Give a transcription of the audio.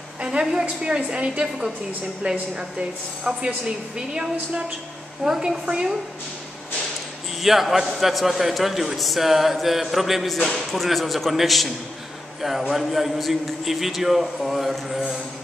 And have you experienced any difficulties in placing updates? Obviously, video is not working for you. Yeah, that's what I told you. It's the problem is the poorness of the connection. Yeah, while we are using eVideo or